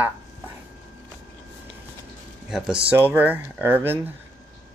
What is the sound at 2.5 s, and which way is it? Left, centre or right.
Speech, centre.